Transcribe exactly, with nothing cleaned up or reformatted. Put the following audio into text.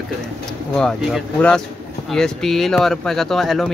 करें। वाह जी वाह, पूरा ये स्टील और मैं कहता हूँ।